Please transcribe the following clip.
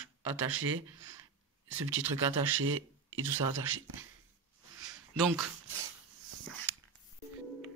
Attaché, ce petit truc attaché et tout ça attaché. Donc.